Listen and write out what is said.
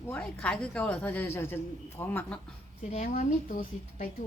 โอ้ยขายคือเก่าเหรอเธอจะของมักเนาะ แสดงว่ามีตัวสิไปทุ